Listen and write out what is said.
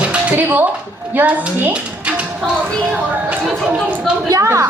그리고 유아 씨. 야!